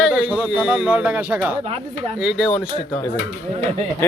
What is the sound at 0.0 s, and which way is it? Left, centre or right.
A man's voice, centre.